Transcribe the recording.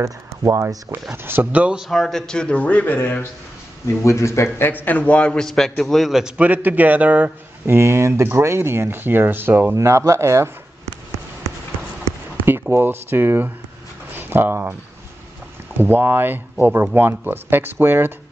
Y squared. So those are the two derivatives with respect to x and y respectively. Let's put it together in the gradient here. So nabla f equals to y over 1 plus x squared.